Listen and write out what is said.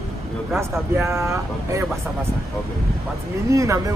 Rasta biara ɛyɛ basabasa. But menyi na me.